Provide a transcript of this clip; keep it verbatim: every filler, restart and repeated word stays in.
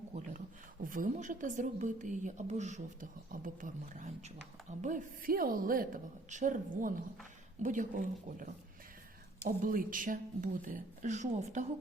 Кольору. Ви можете зробити її або жовтого, або помаранчевого, або фіолетового, червоного, будь-якого кольору. Обличчя буде жовтого.